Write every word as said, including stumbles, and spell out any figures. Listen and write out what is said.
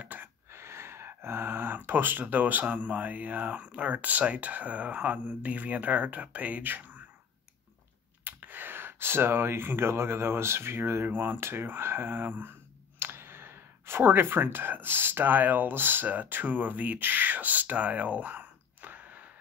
Uh, posted those on my uh, art site, uh, on DeviantArt page. So you can go look at those if you really want to. Um, four different styles, uh, two of each style.